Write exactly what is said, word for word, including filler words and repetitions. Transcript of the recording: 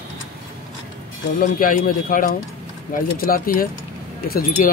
Problem क्या है मैं दिखा रहा हूँ। गाड़ी जब चलाती है एक से झुके।